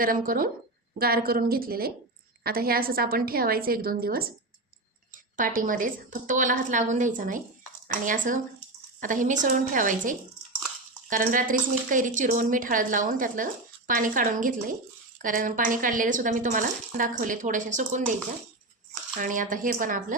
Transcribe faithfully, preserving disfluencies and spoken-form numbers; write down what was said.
गरम करून गार करून घेतलेले. आता हे असंच आपण ठेवायचं एक दोन दिवस पाटीमध्येच, फक्त ओला हात लागून द्यायचा नाही. आणि असं आता हे मिसळून ठेवायचे, कारण रात्रीच मी कैरी चिरवून मीठ हळद लावून त्यातलं पाणी काढून घेतलं आहे. कारण पाणी काढलेलं सुद्धा मी तुम्हाला दाखवले, थोड्याशा सुकून द्यायच्या. आणि आता हे पण आपलं.